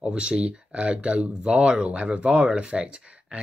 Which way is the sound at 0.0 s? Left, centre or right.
Right.